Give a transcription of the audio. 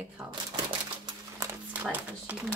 Gekauft. Zwei verschiedene.